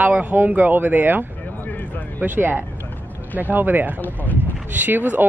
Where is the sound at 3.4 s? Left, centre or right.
Right.